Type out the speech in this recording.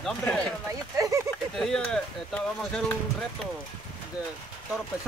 No, hombre, este día vamos a hacer un reto de toro pesado.